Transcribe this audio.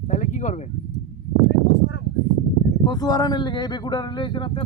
তাহলে কি করবেন? কচু হারানোর লেগে এই বেকুটার লেগেছেন আপনি।